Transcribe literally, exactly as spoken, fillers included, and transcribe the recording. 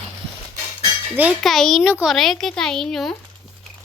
ഇത് കഴിഞ്ഞു, കുറേയൊക്കെ കഴിഞ്ഞു.